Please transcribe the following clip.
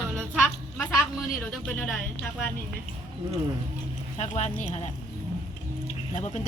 แล้วซักมาซักมื้อนี้เราจะเป็นอะไรซักวานนี้ไหม ซักวานนี่ค่ะแหละ แล้วบ่เป็น